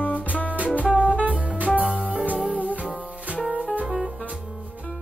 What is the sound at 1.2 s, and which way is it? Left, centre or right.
Music, right.